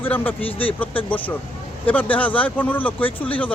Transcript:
করে আমরা ফিস দিই প্রত্যেক বছর। এবার দেখা যায় 15,41,000।